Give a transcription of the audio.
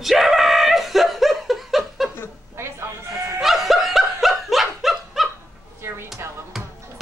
Jimmy! I guess Elvis has some. Jeremy, you tell him.